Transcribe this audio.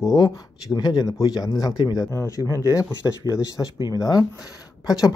지금 현재는 보이지 않는 상태입니다. 지금 현재 보시다시피 8시 40분입니다.